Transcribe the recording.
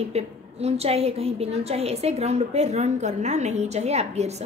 पे ऊंचाई है, कहीं पे नीचाई है, ऐसे ग्राउंड पे रन करना नहीं चाहिए, आप गिर सकते।